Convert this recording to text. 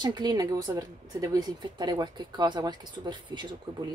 Clean che uso se devo disinfettare qualche cosa, qualche superficie su cui pulisco.